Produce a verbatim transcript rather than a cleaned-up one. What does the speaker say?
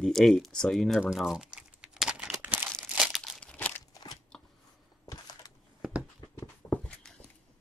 Eight, so you never know.